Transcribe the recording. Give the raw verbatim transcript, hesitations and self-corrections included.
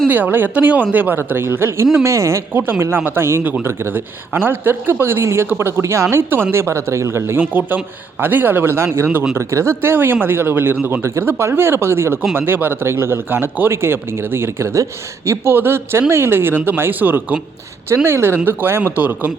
இந்தியாவில் எத்தனையோ வந்தே பாரத் ரயில்கள் இன்னுமே கூட்டம் இல்லாமல் தான் இயங்கி கொண்டிருக்கிறது. ஆனால் தெற்கு பகுதியில் இயக்கப்படக்கூடிய அனைத்து வந்தே பாரத் ரயில்கள்லையும் கூட்டம் அதிக அளவில் தான் இருந்து கொண்டிருக்கிறது. தேவையும் அதிக அளவில் இருந்து கொண்டிருக்கிறது. பல்வேறு பகுதிகளுக்கும் வந்தே பாரத் ரயில்களுக்கான கோரிக்கை அப்படிங்கிறது இருக்கிறது. இப்போது சென்னையில் இருந்து மைசூருக்கும், சென்னையிலிருந்து கோயம்புத்தூருக்கும்.